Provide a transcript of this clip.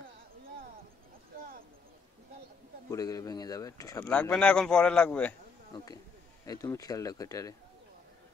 পড়ে গেলে ভেঙে যাবে, একটু সাবধানে। লাগবে না এখন, পরে লাগবে। ওকে, এই তুমি খেয়াল রাখো এটারে।